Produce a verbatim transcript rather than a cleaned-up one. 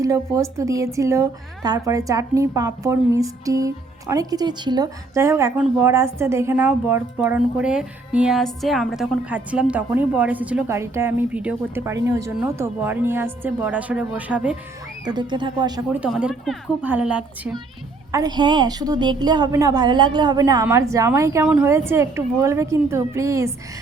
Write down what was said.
পোস্ত দিয়েছিল, তারপরে চাটনি, পাঁপড়, মিষ্টি, অনেক কিছুই ছিল। যাই হোক, এখন বর আসছে, দেখে নাও, বর বরণ করে নিয়ে আসছে। আমরা তখন খাচ্ছিলাম, তখনই বর এসেছিলো। গাড়িটা আমি ভিডিও করতে পারিনি ওই জন্য। তো বর নিয়ে আসছে, বর আসরে বসাবে। তো দেখতে থাকো, আশা করি তোমাদের খুব খুব ভালো লাগছে। আর হ্যাঁ, শুধু দেখলে হবে না, ভালো লাগলে হবে না, আমার জামাই কেমন হয়েছে একটু বলবে কিন্তু প্লিজ।